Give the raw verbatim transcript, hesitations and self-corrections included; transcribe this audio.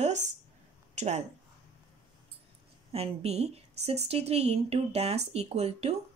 Is twelve. And B, sixty-three into dash equal to.